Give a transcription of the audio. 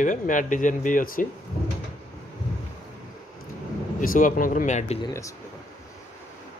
Mat design ବି ଅଛି। ଏସବୁ ଆପଣଙ୍କର ମ୍ୟାଟ୍ ଡିଜାଇନ୍ ଆସିବ।